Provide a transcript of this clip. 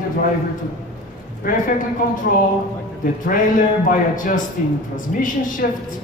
The driver to perfectly control the trailer by adjusting transmission shift.